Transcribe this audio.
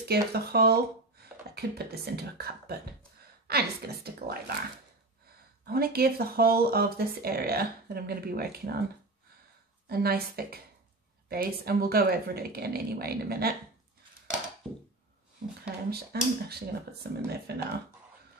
Give the whole, I could put this into a cup, but I'm just going to stick it like that. I want to give the whole of this area that I'm going to be working on a nice thick base, and we'll go over it again anyway in a minute. Okay, I'm actually going to put some in there for now.